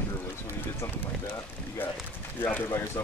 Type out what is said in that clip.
Was when you did something like that. You're out there by yourself.